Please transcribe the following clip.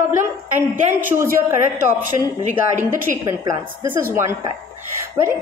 Problem and then choose your correct option regarding the treatment plans. This is one type. Wherein